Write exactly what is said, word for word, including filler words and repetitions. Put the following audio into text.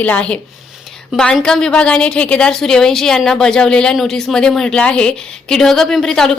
दिला आहे. बांधकाम विभागाने ठेकेदार सूर्यवंशी यांना बजावलेल्या नोटीसमध्ये म्हटलं आहे की ढगपिंपरी तालुका.